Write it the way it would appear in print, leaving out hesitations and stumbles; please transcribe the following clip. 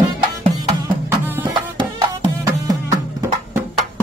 (no speech)